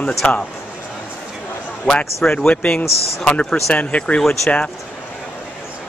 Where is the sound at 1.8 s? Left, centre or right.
Centre.